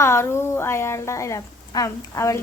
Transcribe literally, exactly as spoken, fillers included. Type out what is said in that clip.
പാറു അയാളുടെ അല്ല, ആ അവളുടെ.